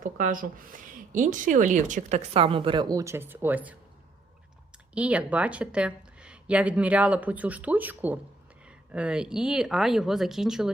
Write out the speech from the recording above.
Покажу. Інший олівчик так само бере участь. Ось. І, як бачите, я відміряла по цю штучку, а його закінчилось.